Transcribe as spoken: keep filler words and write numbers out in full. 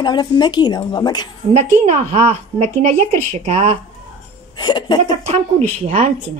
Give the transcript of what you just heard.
كنعملها في الماكينة والله ما كان. الماكينة، ها الماكينة هي كرشك، ها هي كطحن كلشي. ها انت.